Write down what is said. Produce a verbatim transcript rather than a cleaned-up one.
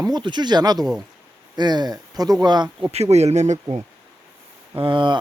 아무것도 주지 않아도, 예, 포도가 꽃피고 열매 맺고 어,